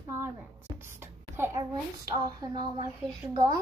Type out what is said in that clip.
Now I rinsed. Okay, I rinsed off and all my face is gone.